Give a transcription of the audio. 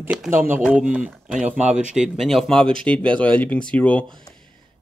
Gebt einen Daumen nach oben, wenn ihr auf Marvel steht. Wenn ihr auf Marvel steht, wer ist euer Lieblingshero?